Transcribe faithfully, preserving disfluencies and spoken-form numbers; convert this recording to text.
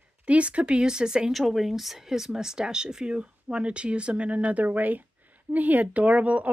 These could be used as angel wings, his mustache, if you wanted to use them in another way. Isn't he adorable?